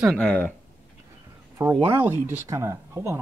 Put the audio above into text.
For a while he just kind of, hold on.